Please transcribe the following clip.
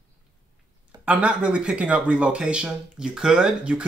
I'm not really picking up relocation. You could